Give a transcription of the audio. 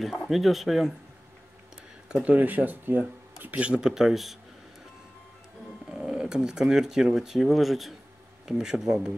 Видео свое, которое сейчас я успешно пытаюсь конвертировать и выложить. Там еще два будет.